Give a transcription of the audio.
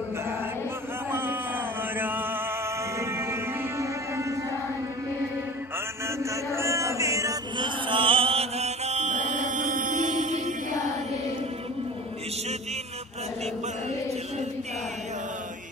कल्प हमारा। अनथक विरत साधना, इस दिन प्रतिपल चलती आई।